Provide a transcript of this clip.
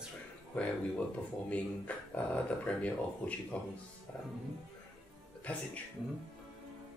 Where we were performing the premiere of Ho Chih Kong's Passage.